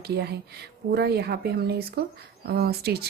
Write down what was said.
किया है। पूरा यहाँ पे हमने इसको स्टिच।